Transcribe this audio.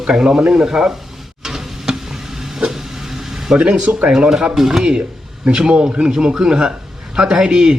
ไก่ของเรามานึ่งนะครับ เราจะนึ่งซุปไก่ของเรานะครับ อยู่ที่1ชั่วโมงถึง1ชั่วโมงครึ่งนะฮะถ้าจะให้ดี